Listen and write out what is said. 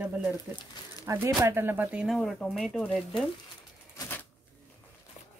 Available இருக்குது. அதே பேட்டர்னில் பார்த்தீங்கன்னா ஒரு டொமேட்டோ ரெட்டு.